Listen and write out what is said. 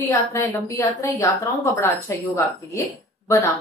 यात्राएं, लंबी यात्राएं, यात्राओं का बड़ा अच्छा योग आपके लिए बना।